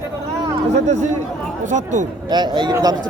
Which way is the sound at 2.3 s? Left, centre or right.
Right.